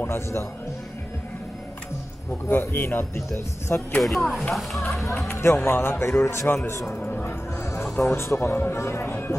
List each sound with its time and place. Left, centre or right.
0.0 s speech: left
2.6 s speech: left
4.0 s speech: centre
4.8 s speech: left
7.9 s speech: left